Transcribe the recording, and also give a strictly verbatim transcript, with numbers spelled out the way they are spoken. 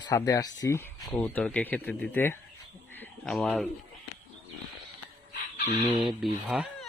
ছাদে আসছি কবুতরকে খেতে দিতে। আমার মেয়ে বিভা।